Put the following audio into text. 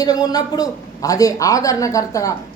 ఉన్నప్పుడు అదే ఆదరణకర్తగా.